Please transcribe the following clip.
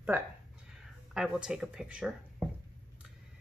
But I will take a picture.